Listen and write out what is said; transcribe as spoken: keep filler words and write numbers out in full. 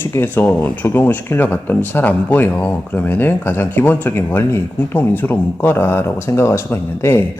식에서 적용을 시키려 봤더니 잘 안 보여. 그러면은 가장 기본적인 원리, 공통인수로 묶어라 라고 생각할 수가 있는데.